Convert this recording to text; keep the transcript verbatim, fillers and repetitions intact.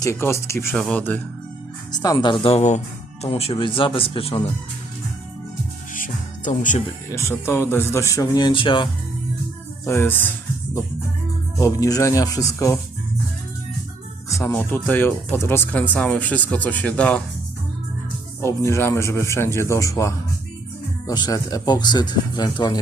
Takie kostki, przewody. Standardowo to musi być zabezpieczone. To musi być jeszcze to jest do ściągnięcia. To jest do obniżenia wszystko. Samo tutaj rozkręcamy wszystko, co się da. Obniżamy, żeby wszędzie doszła, doszedł epoksyd, ewentualnie.